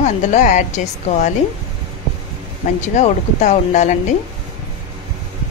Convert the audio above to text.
అందులో యాడ్ చేసుకోవాలి. మంచిగా ఉడుకుతూ ఉండాలండి.